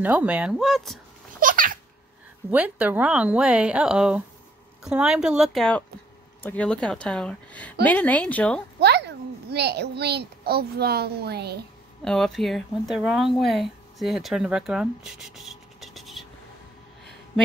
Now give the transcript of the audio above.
Snowman, what? Went the wrong way. Uh-oh. Climbed a lookout. Like your lookout tower. Made an angel. What went the wrong way? Oh, up here. Went the wrong way. See, I had turned the back around.